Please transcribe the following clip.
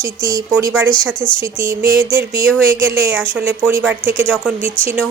স্মৃতি, পরিবারের সাথে স্মৃতি। মেয়েদের বিয়ে হয়ে গেলে আসলে পরিবার থেকে যখন বিচ্ছিন্ন।